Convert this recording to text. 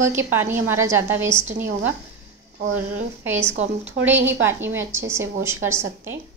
कि पानी हमारा ज़्यादा वेस्ट नहीं होगा और फेस को हम थोड़े ही पानी में अच्छे से वॉश कर सकते हैं।